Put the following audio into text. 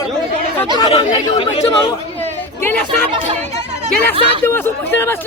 17 मागण्या घेऊन बच्चू भाऊ गेल्या 7 दिवस उपोषणाला बसले.